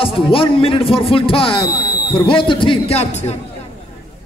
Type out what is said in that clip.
Last 1 minute for full time for both the team captain.